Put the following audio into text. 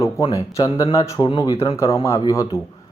લોકોને ચંદનના છોડનું વિતરણ કરવામાં આવ્યું હતું.